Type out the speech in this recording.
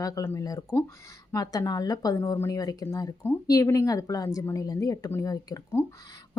செவ்வாய்க்கிழமையில இருக்கும். மற்ற நாளில் 11 மணி வரைக்கும் தான் இருக்கும். ஈவினிங் அது போல் 5 மணிலேருந்து 8 மணி வரைக்கும் இருக்கும்.